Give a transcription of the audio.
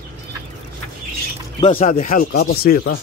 بس هذه حلقة بسيطة.